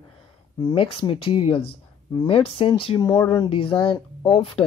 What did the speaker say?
Mixed materials. Mid-century modern design often.